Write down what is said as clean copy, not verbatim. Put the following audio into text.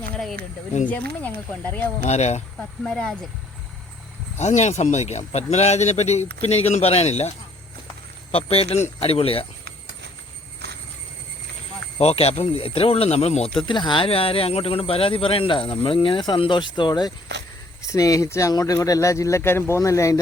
ഞങ്ങളുടെ കയ്യിലുണ്ട് ഒരു ജമ്മ് ഞങ്ങൾക്കുണ്ട്, അറിയാവോ? ആരാ? പത്മരാജൻ. അത് ഞാൻ സമ്മതിക്കാം. പത്മരാജനെ പറ്റി പിന്നെ എനിക്കൊന്നും പറയാനില്ല. പപ്പേട്ടൻ അടിപൊളിയാ. ഓക്കെ, അപ്പം ഇത്രേ ഉള്ളൂ. നമ്മൾ മൊത്തത്തിൽ ആരും ആരെയും അങ്ങോട്ടും ഇങ്ങോട്ടും പരാതി പറയണ്ട. നമ്മളിങ്ങനെ സന്തോഷത്തോടെ സ്നേഹിച്ച് അങ്ങോട്ടും ഇങ്ങോട്ടും എല്ലാ ജില്ലക്കാരും പോകുന്നില്ലേ, അതിന്റെ.